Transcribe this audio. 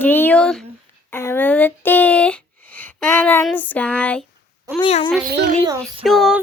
Diyor. Evet. And the sky. Ama yanlış söylüyorsun.